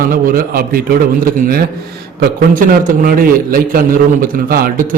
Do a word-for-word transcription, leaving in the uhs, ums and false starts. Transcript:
ஒரு அப்டேட்டோடு வந்திருக்குங்க. இப்போ கொஞ்ச நேரத்துக்கு முன்னாடி லைக்கா நிறுவனம் பார்த்தீங்கன்னாக்கா அடுத்து.